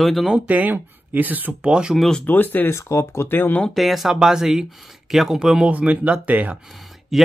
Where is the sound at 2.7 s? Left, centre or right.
Left.